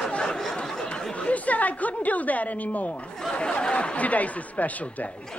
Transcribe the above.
You said I couldn't do that anymore. Today's a special day.